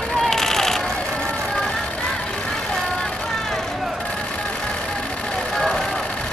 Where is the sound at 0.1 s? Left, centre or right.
Centre.